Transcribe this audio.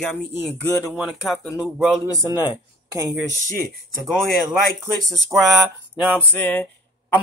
Got me eating good and want to cop the new Rollie, this and that. Can't hear shit. So go ahead, like, click, subscribe. You know what I'm saying? I'm